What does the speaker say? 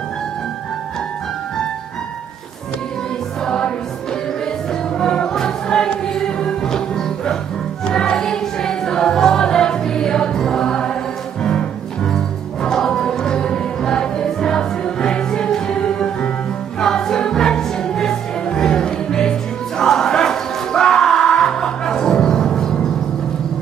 Silly, sorry spirits who were once like you, dragging chains of all that we acquire. All the good in life is now too late to do. Not to mention this can really make you die.